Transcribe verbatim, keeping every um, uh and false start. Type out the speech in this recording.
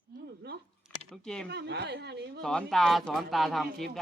ลุงจิม สอนตาสอนตาทำคลิป